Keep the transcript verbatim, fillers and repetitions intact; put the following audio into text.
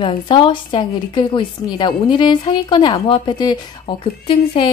면서 시장을 이끌고 있습니다. 오늘은 상위권의 암호화폐들 어, 급등세.